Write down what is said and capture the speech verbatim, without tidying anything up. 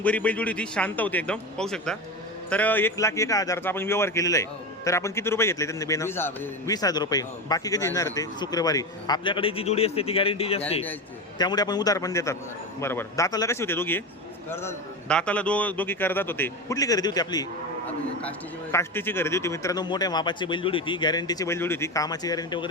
बरी बैलजोडी होती, शांत होती एकदम, पाहू शकता. तर एक लाख एका हजारचा आपण व्यवहार केलेला आहे. हो. तर आपण किती रुपये घेतले त्यांनी बेनं? वीस हजार. वीस हजार रुपये. हो. बाकी कधी येणार ते? शुक्रवारी. आपल्याकडे जी जोडी असते ती गॅरंटी असते, त्यामुळे आपण उधार पण देतात. बरोबर. दाताला कशी होते दोघी? करतात. दाताला दो दोघी करदात होते. कुठली खरेदी होती आपली? आपली काष्टीची. काष्टीची खरेदी होती मित्रांनो. मोठ्या मापाची बैलजोडी होती, गॅरंटीची बैलजोडी होती, कामाची गॅरंटी वगैरे.